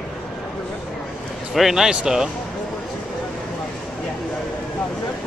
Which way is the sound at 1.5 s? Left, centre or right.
Centre.